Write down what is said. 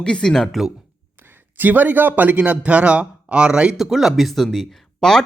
ముగిసినట్లు. చివరిగా పలికిన ధర ఆ రైతుకు లభిస్తుంది.